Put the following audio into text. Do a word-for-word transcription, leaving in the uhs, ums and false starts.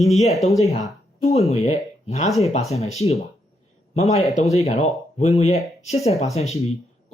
ညီညီရဲ့အသုံးစရိတ်ဟာသူ့ဝင်ငွေရဲ့ငါးဆယ်ရာခိုင်နှုန်းပဲရှိလို့ပါ။မမရဲ့အသုံးစရိတ်ကတော့ဝင်ငွေရဲ့ရှစ်ဆယ်ရာခိုင်နှုန်းရှိပြီး။